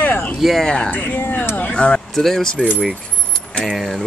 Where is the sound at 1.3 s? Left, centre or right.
Left.